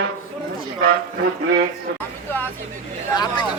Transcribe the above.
মুন্সিগঞ্জ দিয়ে।